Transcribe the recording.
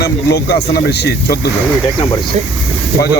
লোক আছে না বেশি? 14 জন। এক নম্বর। কয়জন?